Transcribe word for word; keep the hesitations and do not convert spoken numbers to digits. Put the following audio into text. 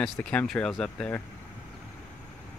That's the chemtrails up there.